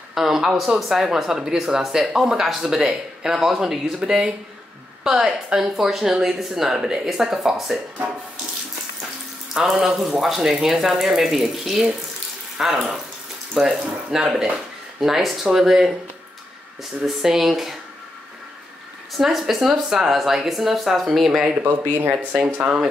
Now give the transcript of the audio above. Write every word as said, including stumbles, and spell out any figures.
Um, I was so excited when I saw the videos because I said, oh my gosh, it's a bidet. And I've always wanted to use a bidet, but unfortunately, this is not a bidet. It's like a faucet. I don't know who's washing their hands down there. Maybe a kid. I don't know, but not a bidet. Nice toilet. This is the sink. It's nice. It's enough size. Like, it's enough size for me and Maddie to both be in here at the same time.